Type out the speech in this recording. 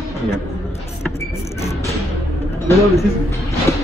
Нет. No, this is.